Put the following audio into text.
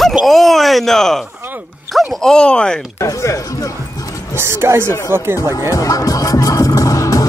Come on! Come on! This guy's a fucking like animal.